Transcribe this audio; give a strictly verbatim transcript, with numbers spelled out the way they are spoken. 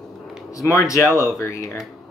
There's more gel over here.